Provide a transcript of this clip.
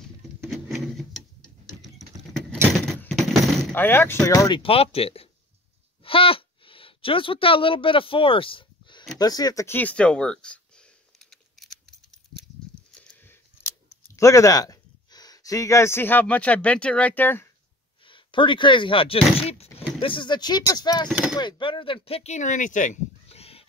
I actually already popped it. Ha! Just with that little bit of force. Let's see if the key still works. Look at that. See, you guys see how much I bent it right there? Pretty crazy, huh? Just cheap. This is the cheapest, fastest way. Better than picking or anything.